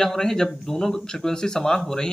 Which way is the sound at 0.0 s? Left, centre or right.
Centre.